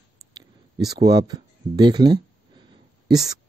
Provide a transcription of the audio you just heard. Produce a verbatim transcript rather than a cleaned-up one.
इसको आप देख लें। इस।